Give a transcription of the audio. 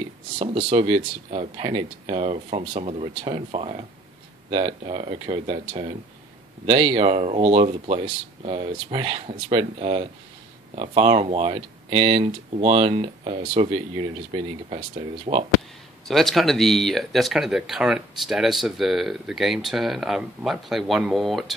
Some of the Soviets panicked from some of the return fire that occurred that turn. They are all over the place, spread far and wide, and one Soviet unit has been incapacitated as well. So that's kind of the current status of the game turn. I might play one more.